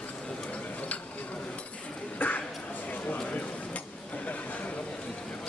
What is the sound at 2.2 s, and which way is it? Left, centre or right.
Dishes, left.